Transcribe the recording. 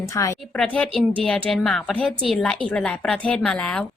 ไทย ประเทศอินเดีย เดนมาร์ก ประเทศจีน และอีกหลาย ๆ ประเทศมาแล้ว